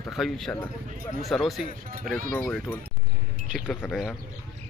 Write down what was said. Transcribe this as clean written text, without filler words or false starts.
ته ښیو انشاءالله. موږ سره اوسئ، ریټونه وګورئ ټول. چیک کړه کنه یار.